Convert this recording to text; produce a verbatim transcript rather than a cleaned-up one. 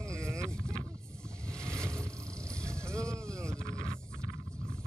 Ai, ai. Oh, meu Deus.